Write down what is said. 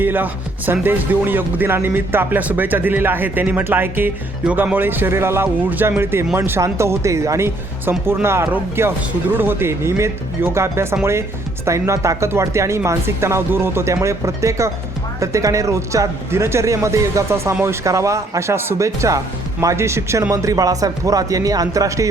संदेश देऊन योग दिनानिमित्त आपल्या शुभेच्छा दिलेल्या आहेत. त्यांनी म्हटलं आहे की योगामुळे शरीराला ऊर्जा मिळते, मन शांत होते आणि संपूर्ण आरोग्य सुदृढ होते. नियमित योगाभ्यासामुळे स्नायूंना ताकद वाढते आणि मानसिक तणाव दूर होतो. त्यामुळे प्रत्येकाने रोजच्या दिनचर्येमध्ये योगाचा समावेश करावा, अशा शुभेच्छा माजी शिक्षण मंत्री बाळासाहेब थोरात यांनी आंतरराष्ट्रीय.